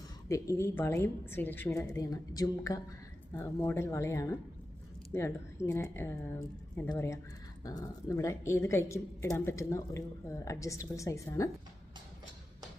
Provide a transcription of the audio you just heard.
ഇത് ഈ വളയും ശ്രീലക്ഷ്മിയുടെ ഇതാണ്, ജുംക മോഡൽ വളയാണ്. ഇത് കണ്ടോ, ഇങ്ങനെ എന്താ പറയുക, നമ്മുടെ ഏത് കൈക്കും ഇടാൻ പറ്റുന്ന ഒരു അഡ്ജസ്റ്റബിൾ സൈസാണ്.